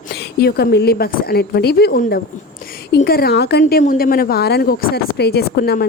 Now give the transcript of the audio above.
ఈ యొక్క milli bugs అనేటువంటివి ఉండవు. ఇంకా రాకంటే ముందే మనం వారానికి ఒకసారి స్ప్రే చేసుకున్నాం.